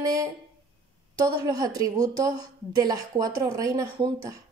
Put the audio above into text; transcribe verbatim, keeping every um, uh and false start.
Todos los atributos de las cuatro reinas juntas.